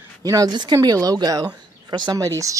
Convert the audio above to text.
You know, this can be a logo for somebody's